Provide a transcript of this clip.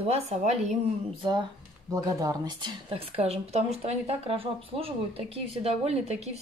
Два совали им за благодарность, так скажем, потому что они так хорошо обслуживают, такие все довольны, такие